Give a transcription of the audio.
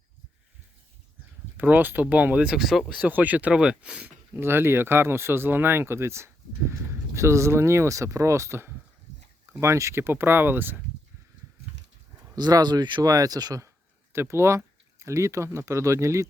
Просто бомба. Дивіться, як все хоче трави. Взагалі, як гарно все зелененько, дивіться. Все зазеленілося просто. Кабанчики поправилися. Зразу відчувається, що тепло, літо, напередодні літа.